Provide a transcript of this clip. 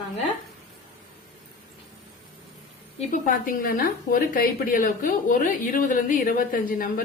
இப்போ பாத்தீங்கன்னா ஒரு கைப்பிடி அளவுக்கு ஒரு 20ல இருந்து 25 நம்பர்.